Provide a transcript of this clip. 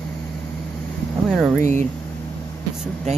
I'm going to read. It's so